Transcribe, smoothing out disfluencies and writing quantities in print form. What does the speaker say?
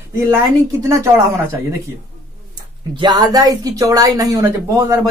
ये लाइनिंग कितना चौड़ा होना चाहिए, देखिए ज्यादा इसकी चौड़ाई नहीं होना चाहिए। बहुत सारे।